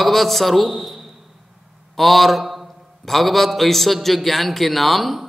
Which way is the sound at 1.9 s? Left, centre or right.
Centre.